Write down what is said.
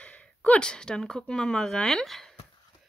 Gut, dann gucken wir mal rein.